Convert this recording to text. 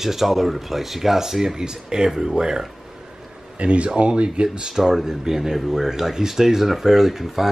Just all over the place. You guys see him, he's everywhere. And he's only getting started in being everywhere. Like, he stays in a fairly confined